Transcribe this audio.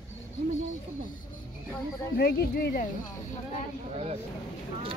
Regi duida.